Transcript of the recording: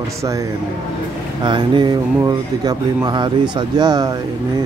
Nah, ini umur 35 hari saja ini.